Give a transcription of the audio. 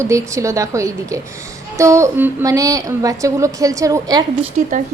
দেখছিল দেখো এইদিকে। তো মানে বাচ্চাগুলো খেলছে আর ও এক দৃষ্টি তাকিয়ে।